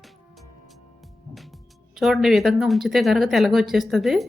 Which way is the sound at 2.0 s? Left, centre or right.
Centre.